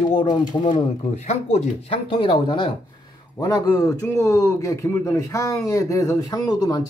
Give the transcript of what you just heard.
이거는 보면은 그 향꽂이, 향통이라고 하잖아요. 워낙 그 중국의 기물들은 향에 대해서도 향로도 많지.